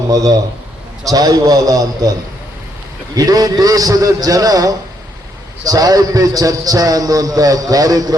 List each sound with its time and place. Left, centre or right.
0.1 s a man's voice: right
3.2 s a man's voice: right